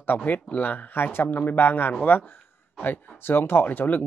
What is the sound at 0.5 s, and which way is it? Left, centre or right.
Speech, left.